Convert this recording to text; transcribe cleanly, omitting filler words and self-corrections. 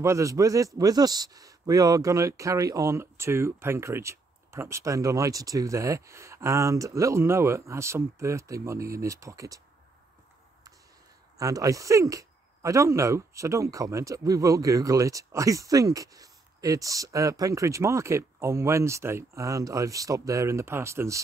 Weather's with us. We are going to carry on to Penkridge, perhaps spend a night or two there. And little Noah has some birthday money in his pocket. And I think, I don't know, so don't comment, we will Google it. I think it's Penkridge Market on Wednesday, and I've stopped there in the past and